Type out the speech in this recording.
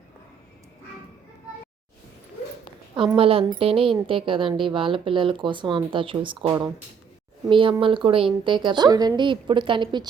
అమ్మలు అంటేనే ఇంతే కదండి, వాళ్ళ పిల్లల కోసం అంతా చూసుకోవడం. మీ అమ్మలు కూడా ఇంతే కదా. చూడండి, ఇప్పుడు కనిపించే.